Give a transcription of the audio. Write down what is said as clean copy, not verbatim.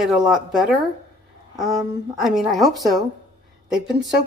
It a lot better. I mean, I hope so. They've been so